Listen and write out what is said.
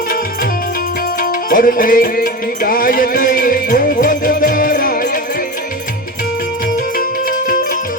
પર નહીં ગાય નહીં, ભૂપત દરાય નહીં.